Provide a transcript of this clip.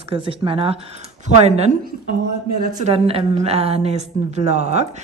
Gesicht meiner Freundin. Und mehr dazu dann im nächsten Vlog.